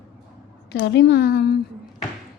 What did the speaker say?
Sorry, ma'am.